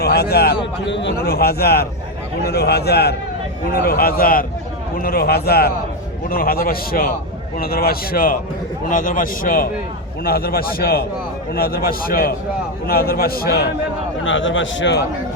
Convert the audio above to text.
হাজার, 15,000, 15,000, 15,000, 15,000, 15,500, 15,500, 15,500, 15,500, 15,500, 15,500, 15,500।